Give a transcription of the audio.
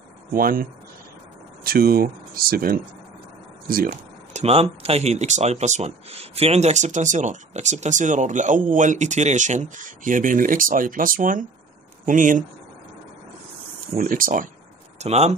1 2 7 0. تمام، هاي هي ال xi plus 1. في عندي acceptance error. ال acceptance error لأول iteration هي بين ال xi plus 1 ومين؟ وال xi. تمام.